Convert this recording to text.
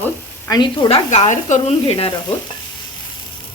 आणि थोडा गार करून घेणार आहोत.